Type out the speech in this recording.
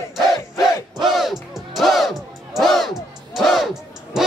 Hey, hey, oh, oh, oh, oh.